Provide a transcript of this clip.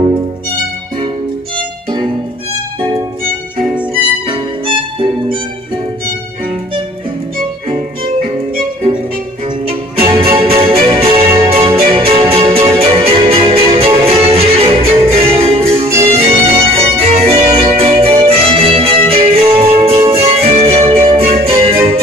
(no speech)